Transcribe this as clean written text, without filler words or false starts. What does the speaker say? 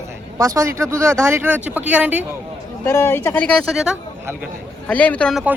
5-5 litre दूध, 10 लिटरची पक्की गॅरंटी. तर हिच्या खाली काय सध्या आता? हलगट आहे. खाली आहे मित्रांनो, पाहू.